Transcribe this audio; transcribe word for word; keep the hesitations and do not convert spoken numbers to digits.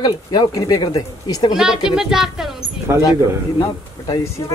यार कितनी पे कर दे इस तक ना जी मजाक करूं थी। खाली तो है ना बेटा इसी।